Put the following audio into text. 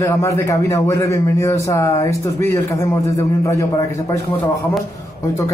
Más de Cabina UR, bienvenidos a estos vídeos que hacemos desde Unión Rayo para que sepáis cómo trabajamos. Hoy toca